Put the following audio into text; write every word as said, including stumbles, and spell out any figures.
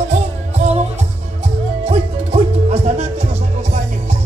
Uy, uy, hasta Nato nos acompaña.